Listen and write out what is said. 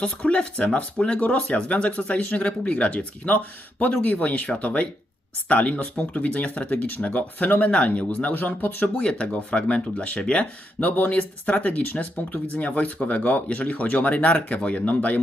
To z Królewcem ma wspólnego Rosja, Związek Socjalistycznych Republik Radzieckich. No, po II wojnie światowej Stalin, no z punktu widzenia strategicznego, fenomenalnie uznał, że on potrzebuje tego fragmentu dla siebie, no bo on jest strategiczny z punktu widzenia wojskowego, jeżeli chodzi o marynarkę wojenną, daje